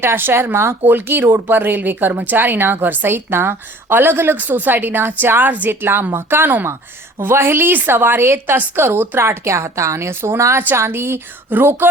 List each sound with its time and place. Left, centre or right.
0.0 s a woman's voice: right